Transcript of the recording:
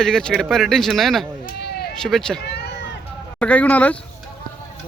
घरच्याकडे पाहिजे टेन्शन नाही ना. शुभेच्छा. काय घेऊन आलास?